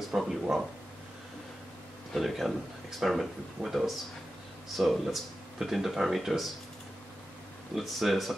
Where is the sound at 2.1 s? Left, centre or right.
Centre.